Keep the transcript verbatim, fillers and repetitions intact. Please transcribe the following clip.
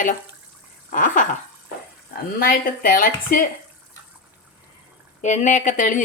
Hello, ആഹാ, നന്നായിട്ട് തിളച്ച് എണ്ണയൊക്കെ തെളിഞ്ഞ്.